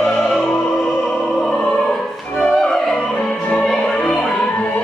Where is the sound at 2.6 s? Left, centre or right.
Centre.